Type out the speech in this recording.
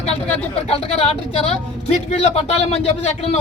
Collector గారు చెప్పారు, collector గారు ఆర్డర్ ఇచ్చారా స్ట్రీట్ ఫీల్డ్ లో పట్టాలేమని చెప్పేసి ఎక్కడన్నా?